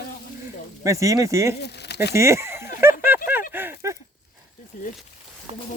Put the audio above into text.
แม่สีแม่สีแม่สี สี